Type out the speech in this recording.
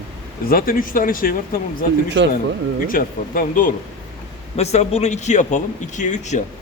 Zaten 3 tane şey var. Tamam, zaten 3 tane. Üç harf var, evet. 3 harf var. Tamam, doğru. Mesela bunu 2 yapalım. 2'ye 3 ya.